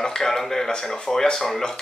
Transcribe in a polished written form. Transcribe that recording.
Que hablan de la xenofobia son los